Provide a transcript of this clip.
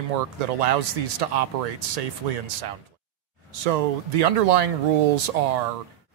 That allows these to operate safely and soundly. So the underlying rules are